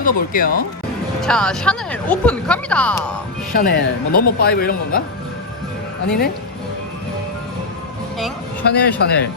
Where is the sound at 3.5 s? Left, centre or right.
Left.